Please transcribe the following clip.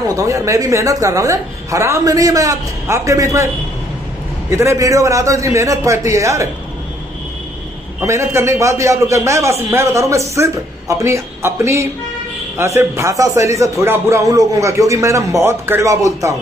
होता हूँ यार, मैं भी मेहनत कर रहा हूँ यार, हराम में नहीं है। मैं आपके बीच में इतने वीडियो बनाता हूँ, इतनी मेहनत पड़ती है यार, और मेहनत करने के बाद भी आप लोग, मैं बता रहा हूँ, मैं सिर्फ अपनी सिर्फ भाषा शैली से थोड़ा बुरा हूँ लोगों का, क्योंकि मैं ना बहुत कड़वा बोलता हूँ।